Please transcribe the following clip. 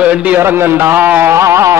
വേണ്ടി ഇറങ്ങണ്ട.